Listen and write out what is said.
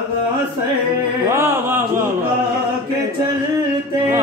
Sir वाह वाह वाह झुका के चलते।